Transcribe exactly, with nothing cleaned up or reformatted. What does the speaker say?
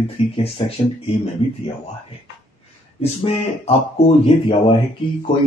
Three के section A में भी दिया हुआ है। इसमें आपको ये दिया हुआ है कि कोई।